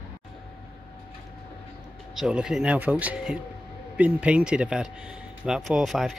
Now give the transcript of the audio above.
So look at it now, folks. It's been painted. I've had about 4 or 5